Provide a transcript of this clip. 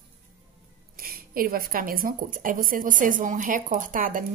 Ele vai ficar a mesma coisa. Aí, vocês vão recortar da